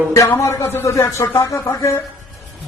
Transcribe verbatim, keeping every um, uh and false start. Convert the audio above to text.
আমার কাছে যদি একশো টাকা থাকে।